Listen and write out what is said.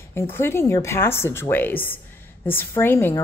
including your passageways. This framing